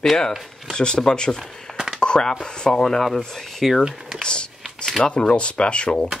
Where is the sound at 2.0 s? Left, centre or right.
Left.